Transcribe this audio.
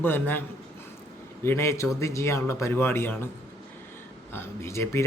തന്നെ വീണയെ ചോദ്യം ചെയ്യാനുള്ള പരിപാടിയാണ്. BJP.